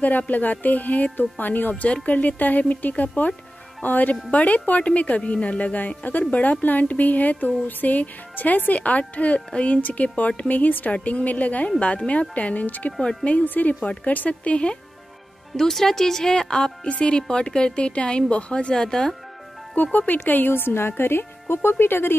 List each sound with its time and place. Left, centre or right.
0.3 s a woman's voice: left
9.8 s speech: left
10.5 s speech: left
15.5 s a woman's voice: centre
19.7 s speech: left
21.6 s speech: left